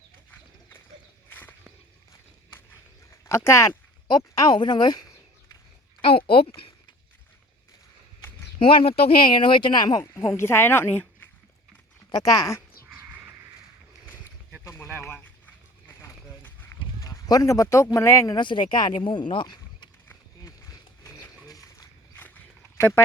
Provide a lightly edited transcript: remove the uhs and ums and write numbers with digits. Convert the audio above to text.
อากาศอบอ้าวพี่น้องเอ้ย อ้าวอบ เมื่อวานฝนตกแฮงอยู่นะเฮ้ย จะน้ำหงขี้ไถเนาะนี่ ตะกร้า เฮ็ดตกมื้อแลงวะ ฝนก็บ่ตกมื้อแลงเนาะ สิได้กล้าได้มุ้งเนาะ ไป